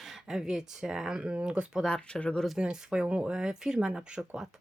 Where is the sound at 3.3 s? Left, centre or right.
Centre.